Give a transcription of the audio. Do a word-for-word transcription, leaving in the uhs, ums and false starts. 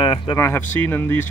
Than I have seen in these.